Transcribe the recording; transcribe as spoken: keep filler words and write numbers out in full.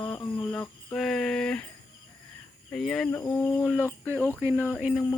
Ang laki. Ayan, oh, laki. Oh, kinain ng mga